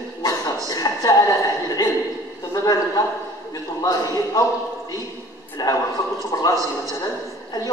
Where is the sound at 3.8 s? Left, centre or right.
Left.